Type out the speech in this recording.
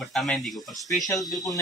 दुपट्टा मेहंदी के ऊपर स्पेशल बिल्कुल।